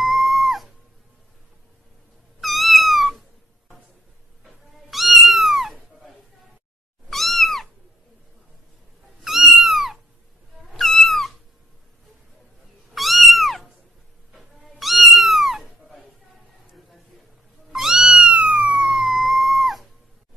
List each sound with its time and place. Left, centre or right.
0.0 s music: centre
2.4 s cat: centre
4.9 s cat: centre
9.2 s cat: centre
12.9 s cat: centre
17.7 s cat: centre
18.1 s cat: right
18.6 s music: centre